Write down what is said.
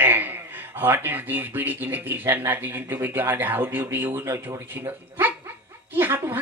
What is this? বিড়ি কিনে this আর না দিস, তুমি তো আজ how do you ছিল। কি হাঁটু।